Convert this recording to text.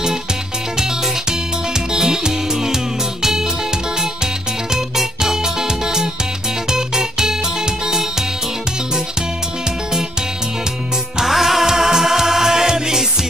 I miss.